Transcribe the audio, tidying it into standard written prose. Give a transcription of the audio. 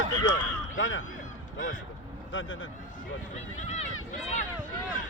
Сюда. Даня, давай сюда. Дань, Дань, Дань. Давай сюда.